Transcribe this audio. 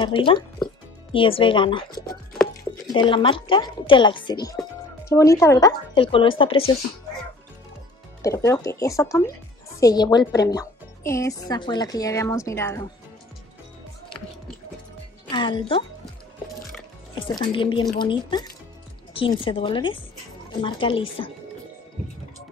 Arriba y es vegana. De la marca Deluxity. Qué bonita, ¿verdad? El color está precioso. Pero creo que esa también se llevó el premio. Esa fue la que ya habíamos mirado. Aldo. Esta también bien bonita. $15. De marca Lisa.